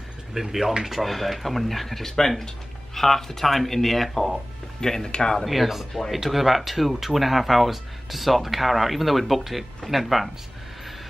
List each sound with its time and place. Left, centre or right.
0.3 s speech: centre
0.8 s speech: centre
5.4 s speech: centre